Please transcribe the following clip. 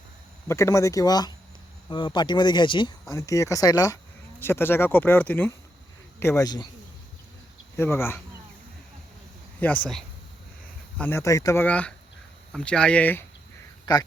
बकेटमध्ये किंवा पाटीमध्ये घ्यायची आणि ती एका साईडला शेताच्या एका कोपऱ्यावरती नेऊन ठेवायची. हे बघा, हे असं आहे. आणि आता इथं बघा, आमची आई आहे. काकी.